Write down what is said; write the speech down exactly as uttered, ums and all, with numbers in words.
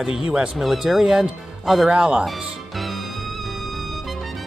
The U S military and other allies.